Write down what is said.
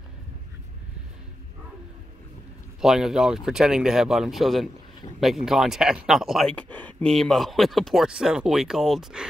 Playing with the dogs, pretending to headbutt him so isn't making contact, not like Nemo with the poor 7-week-olds.